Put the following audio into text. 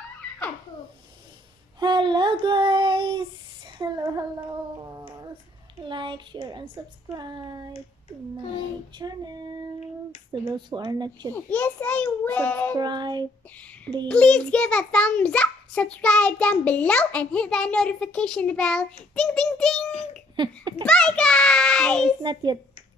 Hello guys! Hello, hello! Like, share, and subscribe to my channel. To those who are not yet Yes, I will. Subscribe, please. Please give a thumbs up, subscribe down below, and hit that notification bell. Ding, ding, ding. Bye, guys. No, it's not yet.